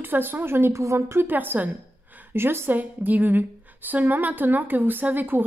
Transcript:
Toute façon, je n'épouvante plus personne. Je sais, dit Lulu. Seulement maintenant que vous savez courir.